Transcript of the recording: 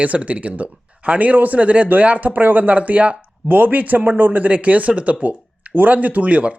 കേസെടുത്തിരിക്കുന്നത്. ഹണി റോസിനെതിരെ ദ്വയാർത്ഥ പ്രയോഗം നടത്തിയ ബോബി ചെമ്മണ്ണൂരിനെതിരെ കേസെടുത്തപ്പോൾ ഉറഞ്ഞു തുള്ളിയവർ.